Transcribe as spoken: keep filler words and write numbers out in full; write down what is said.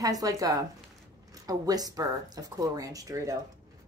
It has like a, a whisper of Cool Ranch Dorito.